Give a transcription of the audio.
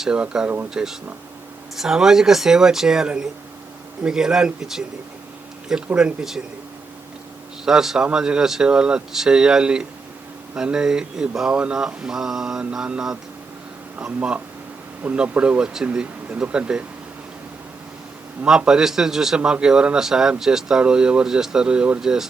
సేవా కార్యక్రమం చేస్తున్నాం. సామాజిక సేవ చేయాలని మీకు ఎలా అనిపించింది? ఎప్పుడు అనిపించింది? సార్, సామాజిక సేవలు చేయాలి అనే ఈ భావన మా నాన్న, అమ్మ ఉన్నప్పుడే వచ్చింది. ఎందుకంటే మా పరిస్థితి చూసి మాకు ఎవరైనా సాయం చేస్తాడో, ఎవరు చేస్తారు, ఎవరు.